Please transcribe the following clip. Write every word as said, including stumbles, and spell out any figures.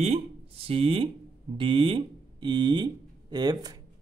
C D E F.